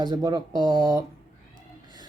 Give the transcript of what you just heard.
জবর ক।